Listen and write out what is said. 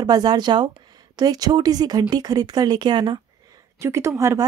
बाजार जाओ तो एक छोटी सी घंटी खरीद कर लेके आना, क्योंकि तुम हर बार।